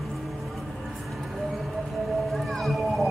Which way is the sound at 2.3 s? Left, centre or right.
Centre.